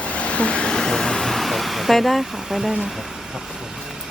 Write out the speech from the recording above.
ไปได้ค่ะ ไปได้นะ ครับผม